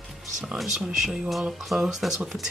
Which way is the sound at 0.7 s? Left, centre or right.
Centre.